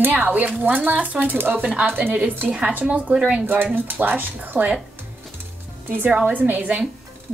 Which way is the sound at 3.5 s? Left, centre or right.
Right.